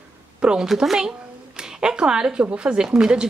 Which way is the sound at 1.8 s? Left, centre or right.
Right.